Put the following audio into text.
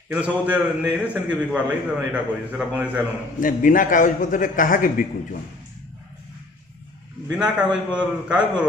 କିନ୍ତୁ ସବୁ ନେଇକି ସେନ୍କେ ବିକବାର୍ ଲାଗି ସେମାନେ ଏଇଟା କରିଛନ୍, ସେଟା ବନେଇ ସାରିଲୁନ। ନାଇଁ, ବିନା କାଗଜପତ୍ରରେ କାହାକେ ବିକୁଛନ୍? ବିନା କାଗଜପତ୍ର, କାଗଜପତ୍ର।